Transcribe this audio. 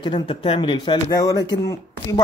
كده انت بتعمل الفعل ده، ولكن في بعض.